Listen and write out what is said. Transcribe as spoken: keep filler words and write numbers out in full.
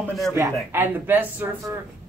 And everything. Yeah, and the best surfer.